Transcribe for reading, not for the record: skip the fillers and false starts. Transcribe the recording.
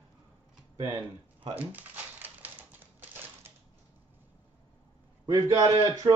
Ben Hutton. We've got a